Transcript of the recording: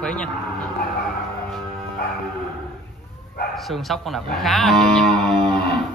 Phí nha. Xương sóc con nào cũng khá anh chị nha.